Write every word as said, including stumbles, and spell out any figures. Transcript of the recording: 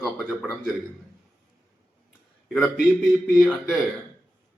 అప్పచెప్పడం జరిగింది. ఇక్కడ పీపీపీ అంటే.